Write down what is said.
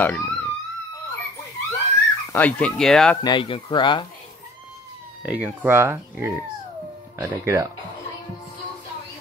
Talking to me. Oh, you can't get up? Now you're gonna cry? Now you gonna cry? Here. I take it out.